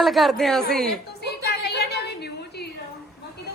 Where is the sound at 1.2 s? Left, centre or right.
Left.